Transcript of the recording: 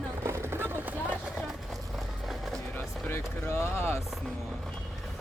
Роботяща. І раз прекрасно.